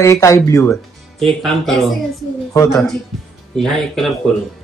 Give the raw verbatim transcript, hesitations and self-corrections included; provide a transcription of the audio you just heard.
एक आई ब्लू है। एक काम करो। ऐसे कैसे होगा? होता। हाँ जी। यहाँ एक क्लब खोलो।